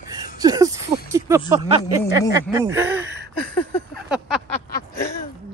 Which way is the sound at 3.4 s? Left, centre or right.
Centre.